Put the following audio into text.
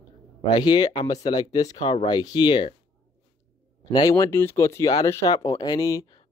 Right here, I'm going to select this car right here. Now you want to do is go to your auto shop or any